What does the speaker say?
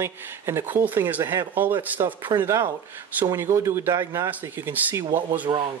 And the cool thing is to have all that stuff printed out, so when you go do a diagnostic, you can see what was wrong.